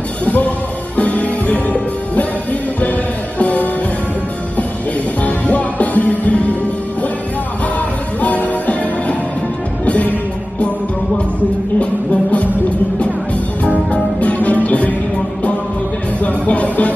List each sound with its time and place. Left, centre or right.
0.2 s music: left
5.2 s music: left
8.2 s music: left
11.8 s music: left
13.7 s music: left
16.2 s music: left